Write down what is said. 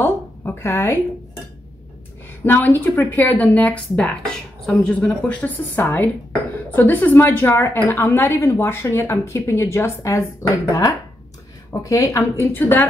Okay. Now I need to prepare the next batch. So I'm just gonna push this aside. So this is my jar and I'm not even washing it. I'm keeping it just as like that. Okay, I'm into that.